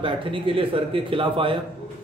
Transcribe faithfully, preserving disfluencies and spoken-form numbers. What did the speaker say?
बैठने के लिए सर के खिलाफ आया।